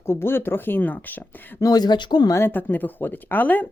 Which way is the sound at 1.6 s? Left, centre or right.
Left.